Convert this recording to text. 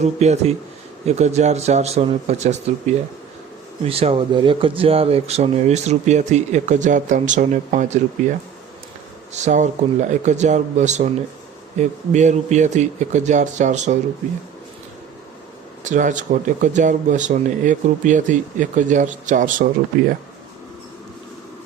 રૂપિયાથી 1450 રૂપિયા. વિસાવદર 1120 રૂપિયાથી 1305 રૂપિયા. સાવરકુંડલા 1202 રૂપિયાથી 1400 રૂપિયા. રાજકોટ 1201 રૂપિયાથી 1400 રૂપિયા.